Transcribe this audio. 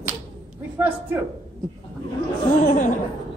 Request 2.